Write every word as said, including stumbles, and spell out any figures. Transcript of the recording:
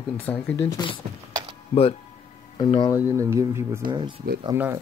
Sign credentials, but acknowledging and giving people merits, but I'm not.